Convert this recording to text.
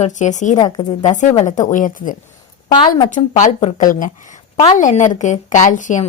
சுழற்சியை சீராக்குது, தசை பலத்தை உயர்த்துது. பால் மற்றும் பால் பொருட்கள்ங்க. பாலில் என்ன இருக்குது? கால்சியம்,